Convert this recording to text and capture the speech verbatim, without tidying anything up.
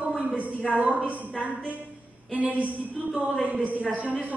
Como investigador visitante en el Instituto de Investigaciones.